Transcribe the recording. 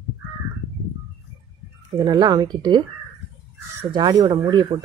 இதை நல்லா அமுக்கிட்டு இந்த ஜாடியோட மூடியை போட்டு.